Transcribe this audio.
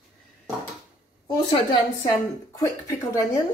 Also done some quick pickled onions.